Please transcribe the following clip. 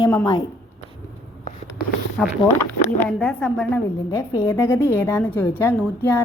നിയമമായി. അപ്പോൾ ഈ വനിതാ സംവരണ ബില്ലിന്റെ ഭേദഗതി ഏതാണെന്ന് ചോദിച്ചാൽ 106.